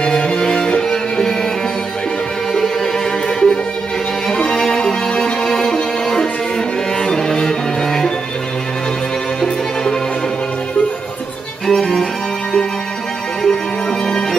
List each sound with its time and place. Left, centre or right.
0.0 s music: left
2.5 s music: centre
11.6 s music: centre
13.5 s music: centre